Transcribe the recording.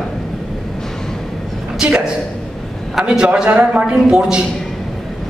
ঠিক আছে, আমি জর্জ আর আর মার্টিন পড়ছি।